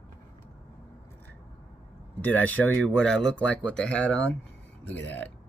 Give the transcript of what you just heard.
Did I show you what I look like with the hat on? Look at that.